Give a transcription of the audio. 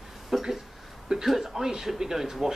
Because I should be going to